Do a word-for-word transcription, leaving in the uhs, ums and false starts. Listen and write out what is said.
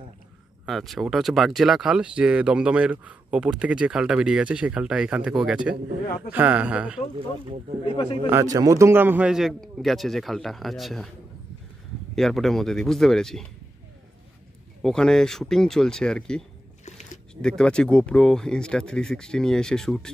আচ্ছা, ওটা হচ্ছে বাগজোলা খাল, যে দমদমের ওপর থেকে যে খালটা বেরিয়ে গেছে সেই খালটা এখান থেকেও গেছে। হ্যাঁ হ্যাঁ, আচ্ছা, মধ্যমগ্রাম হয়ে যে গেছে যে খালটা, আচ্ছা এয়ারপোর্টের মধ্যে দিয়ে, বুঝতে পেরেছি। ওখানে শুটিং চলছে আর কি, দেখতে পাচ্ছি GoPro Insta three sixty নিয়ে এসে শ্যুট।